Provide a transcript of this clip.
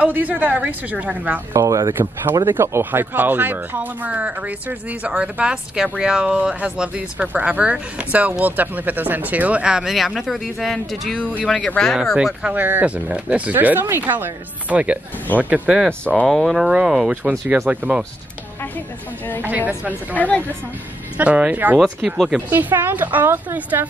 Oh, these are the erasers you were talking about. Oh, are they what are they called? Oh, high polymer. High polymer erasers. These are the best. Gabrielle has loved these for forever, so we'll definitely put those in too. And yeah, I'm gonna throw these in. Did you want to get red or what color? Doesn't matter. This is good. There's so many colors. I like it. Look at this, all in a row. Which ones do you guys like the most? I think this one's really cute. I think this one's adorable. I like this one. All right. Well, let's keep looking. We found all three stuff.